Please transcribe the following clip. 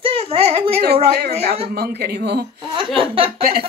They're there. We're all right Don't care about the monk anymore. Better.